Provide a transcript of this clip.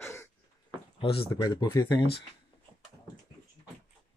Oh, this is where the buffet thing is.